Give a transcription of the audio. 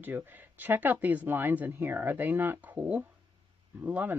Do. Check out these lines in here. Are they not cool? I'm loving